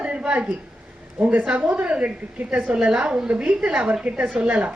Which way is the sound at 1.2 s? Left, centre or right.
Right.